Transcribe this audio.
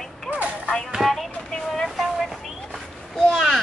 Good. Are you ready to do a lesson with me? Yeah.